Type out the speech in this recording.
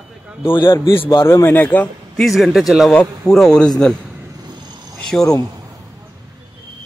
2020 12वें महीने का, 30 घंटे चला हुआ, पूरा ओरिजिनल शोरूम।